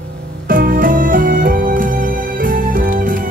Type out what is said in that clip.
(no speech)